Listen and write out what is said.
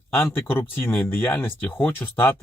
Антикорупційної діяльності хочу стати.